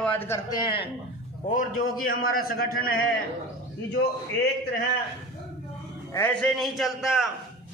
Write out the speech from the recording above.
धन्यवाद करते हैं। और जो कि हमारा संगठन है कि जो एक तरह ऐसे नहीं चलता।